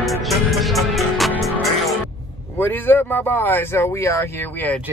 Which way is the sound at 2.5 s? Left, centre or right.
Centre.